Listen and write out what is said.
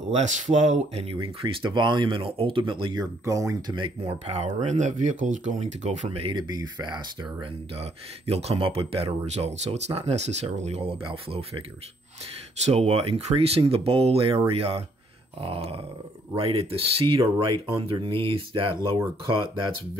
Less flow and you increase the volume, and ultimately you're going to make more power, and that vehicle is going to go from A to B faster, and you'll come up with better results. So it's not necessarily all about flow figures. So increasing the bowl area right at the seat or right underneath that lower cut, that's